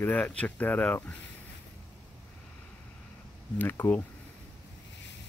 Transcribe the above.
Look at that, check that out. Isn't that cool?